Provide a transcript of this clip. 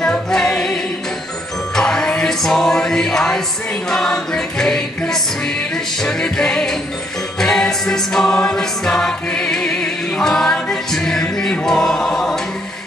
Pane. I is for the icing on the cake as sweet as sugar cane. S is for the stocking on the chimney wall.